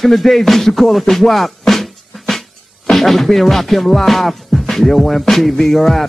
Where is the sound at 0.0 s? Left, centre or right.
Centre.